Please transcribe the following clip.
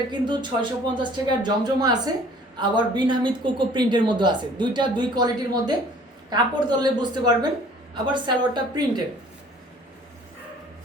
কিন্তু 650 টাকার জমজমা আছে, আবার বিন হামিদ কোকো প্রিন্টের মধ্যে আছে। দুইটা দুই কোয়ালিটির মধ্যে, কাপড় ধরলে বুঝতে পারবেন। আবার সালোয়ারটা প্রিন্টের।